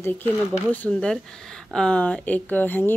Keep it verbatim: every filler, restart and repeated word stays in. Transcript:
देखिए मैं बहुत सुंदर एक हैंगिंग।